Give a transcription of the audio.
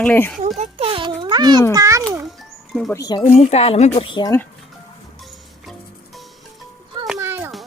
เลย มันก็แข็งมากกัน ไม่ปวดแขนอุ้มมุกาเหรอไม่ปวดแขน พ่อมาเหรอ